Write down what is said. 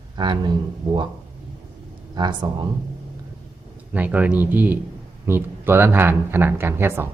R1 บวก R2 ในกรณีที่มีตัวต้านทานขนานกันแค่ 2